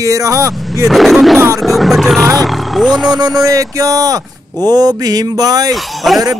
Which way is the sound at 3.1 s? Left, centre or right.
Right.